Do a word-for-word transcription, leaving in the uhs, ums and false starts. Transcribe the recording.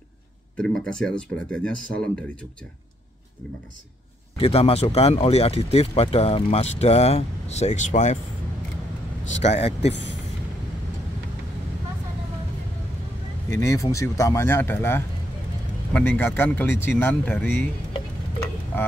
Terima kasih atas perhatiannya. Salam dari Jogja. Terima kasih. Kita masukkan oli aditif pada Mazda C X lima Skyactiv. Ini fungsi utamanya adalah meningkatkan kelicinan dari